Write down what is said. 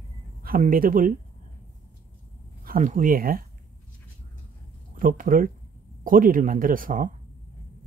한 매듭을 한 후에 로프를 고리를 만들어서.